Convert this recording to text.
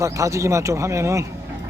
딱 다지기만 좀 하면은.